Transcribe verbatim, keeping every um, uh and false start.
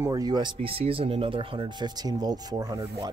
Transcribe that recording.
More U S B Cs and another hundred fifteen volt, four hundred watt.